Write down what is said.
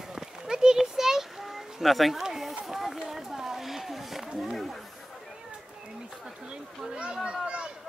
What did you say? Nothing. הם מסתתרים כל היום.